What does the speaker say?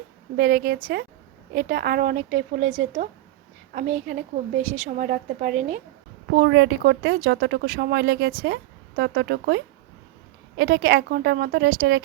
বেড়ে গেছে। এটা আরও অনেকটাই ফুলে যেত। আমি এখানে খুব বেশি সময় রাখতে পারিনি। পুর রেডি করতে যতটুকু সময় লেগেছে ততটুকুই। এটাকে 1 ঘন্টার মতো রেস্টে রেখে।